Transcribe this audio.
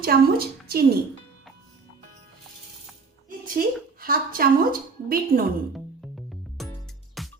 চামচ চিনি, দিচ্ছি হাফ চামচ বিট নুন।